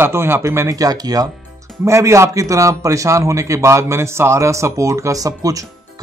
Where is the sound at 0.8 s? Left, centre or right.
Right.